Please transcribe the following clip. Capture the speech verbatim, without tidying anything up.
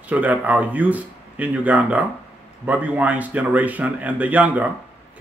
So that our youth in Uganda, Bobi Wine's generation and the younger,